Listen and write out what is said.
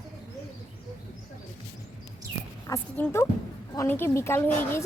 আজকে কিন্তু অনেকে বিকাল হয়ে গিয়েছে।